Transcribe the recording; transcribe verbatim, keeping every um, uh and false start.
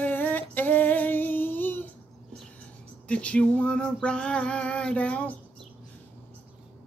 Did you wanna ride out?